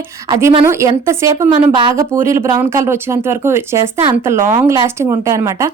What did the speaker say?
అది మనం ఎంతసేపు మనం బాగా పూరీలు బ్రౌన్ కలర్ వచ్చినంత వరకు చేస్తే అంత లాంగ్ లాస్టింగ్ ఉంటాయి అనమాట.